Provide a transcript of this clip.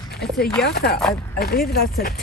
It's a yucca. I believe that's a